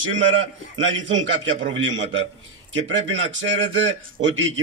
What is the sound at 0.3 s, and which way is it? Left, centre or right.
A man's voice, right.